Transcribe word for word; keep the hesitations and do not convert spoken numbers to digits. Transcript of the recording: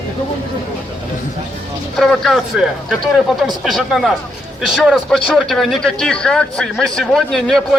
Провокация, которую потом спишут на нас. Еще раз подчеркиваю, никаких акций мы сегодня не планируем.